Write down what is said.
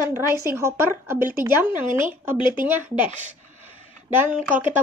Rising Hopper, ability jump, yang ini ability-nya dash. Dan kalau kita